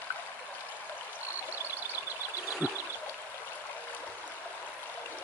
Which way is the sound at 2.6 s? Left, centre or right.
Right.